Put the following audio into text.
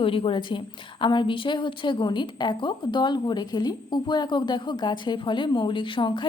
তৈরি করেছি। আমার বিষয় হচ্ছে গণিত, একক দল গড়ে খেলি, উপ একক দেখো গাছের ফলে মৌলিক সংখ্যা।